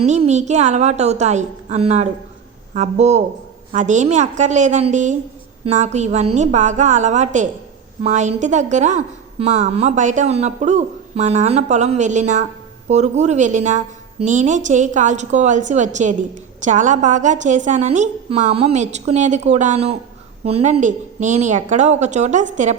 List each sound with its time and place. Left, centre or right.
0.0 s a woman's voice: right